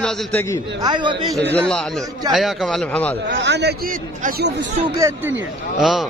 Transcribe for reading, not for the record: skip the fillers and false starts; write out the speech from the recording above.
نازل تقيل. أيوه بإذن الله عنك. حياك يا معلم حمادة. أنا جيت أشوف السوق إيه الدنيا.